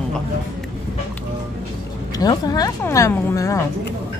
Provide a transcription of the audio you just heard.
이렇게 하나씩만 먹으면.